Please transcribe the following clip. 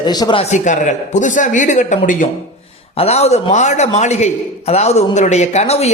ரிஷபராசிக்காரர்கள் புதுசாக வீடு கட்ட முடியும். அதாவது மாட மாளிகை, அதாவது உங்களுடைய கனவு.